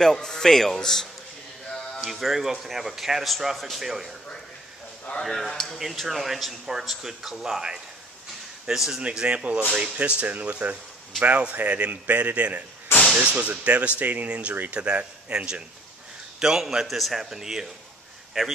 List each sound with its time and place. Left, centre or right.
0.0 s a man's voice: centre
2.0 s speech: centre
5.2 s a man's voice: centre
5.8 s a man's voice: centre
9.0 s speech: right
14.5 s speech: right
14.8 s a man's voice: right; by 17.6 s centre
18.4 s speech: centre